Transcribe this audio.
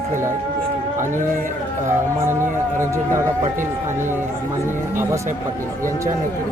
घेतलेला आहे आणि माननीय रणजितदादा पाटील आणि माननीय आबासाहेब पाटील यांच्या.